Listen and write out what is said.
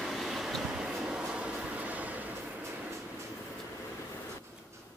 (no speech)